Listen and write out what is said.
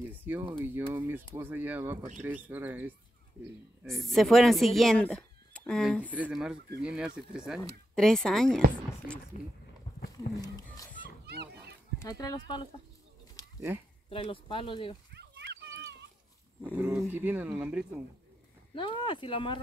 Falleció y yo, mi esposa ya va para 3 horas. Se fueron siguiendo. 23 de marzo que viene hace 3 años. 3 años. Sí, sí. Ahí trae los palos, pa. ¿Eh? Trae los palos, digo. Pero aquí viene el alambrito. No, así lo amarro.